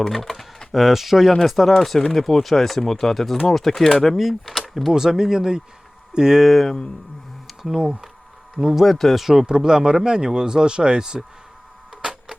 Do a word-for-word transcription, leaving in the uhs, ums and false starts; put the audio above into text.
Е, Що я не старався, він не виходить мотати. Це знову ж таки ремінь і був замінений. І, ну, ну, видите, що проблема ременів залишається.